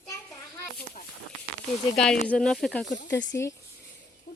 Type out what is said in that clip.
এই যে গাড়ির জন্য অপেক্ষা করতেছি।